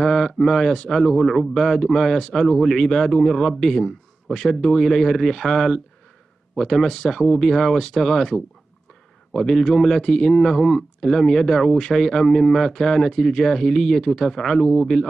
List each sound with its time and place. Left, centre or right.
0.0 s speech: centre